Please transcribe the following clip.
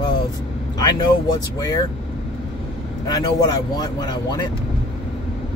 Of I know what's where, and I know what I want when I want it.